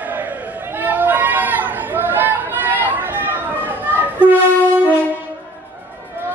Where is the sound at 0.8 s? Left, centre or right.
Right.